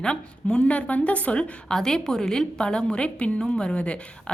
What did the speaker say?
முன்னர் வந்த சொல் அதே பொருளில் பலமுறை பின்னும் வருவது.